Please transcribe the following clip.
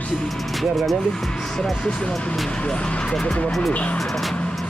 Ini harganya, Bli? 150 ya. 150.